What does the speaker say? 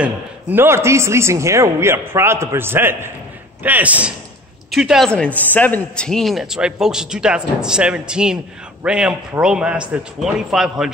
Northeast Leasing here. We are proud to present this 2017, that's right folks, a 2017 Ram ProMaster 2500.